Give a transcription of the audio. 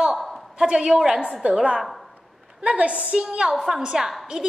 候，他就悠然自得啦。那个心要放下，一定。